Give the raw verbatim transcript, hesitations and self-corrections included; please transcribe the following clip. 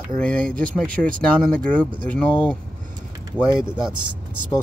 Or anything. Just make sure it's down in the groove, but there's no way that that's supposed